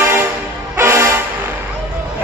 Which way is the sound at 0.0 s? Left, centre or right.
Right.